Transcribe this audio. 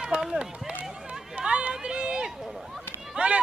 Heia Driv!